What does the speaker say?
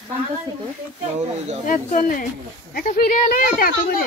এত নে একটা ফিরে এলে এটা এত করে।